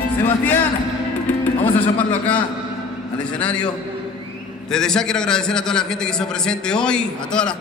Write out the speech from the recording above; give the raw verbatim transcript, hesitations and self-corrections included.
Sebastián, vamos a llamarlo acá al escenario. Desde ya quiero agradecer a toda la gente que hizo presente hoy, a todas las